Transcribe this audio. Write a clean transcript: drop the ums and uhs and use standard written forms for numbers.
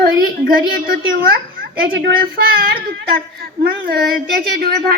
घरी येतो तेव्हा त्याचे डोळे फार दुखतात. मग त्याचे डोळे फार.